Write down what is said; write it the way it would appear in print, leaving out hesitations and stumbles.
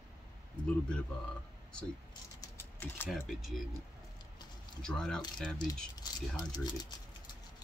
A little bit of, it's like the cabbage and dried out cabbage, dehydrated.